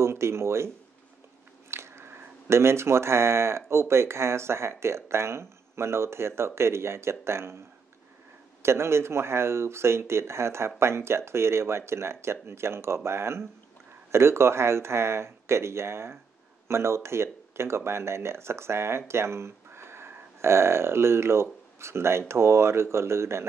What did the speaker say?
ួងទី1 ដែលមានឈ្មោះថា ឧបេក្ខាសហកតាំងមโนធាតុកិរិយាចិត្តតាំង។ ចិត្តនឹងមានឈ្មោះហៅផ្សេងទៀត ហៅថាបញ្ចទ្វារាវចនៈចិត្តអញ្ចឹងក៏បាន ឬក៏ហៅថាកិរិយាមโนធាតុអញ្ចឹងក៏បានដែរ។ អ្នកសិក្សាចាំឮលោកសំដែងធម៌ ឬក៏ឮអ្នក